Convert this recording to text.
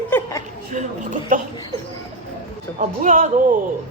바꿨다. 아, 뭐야, 너.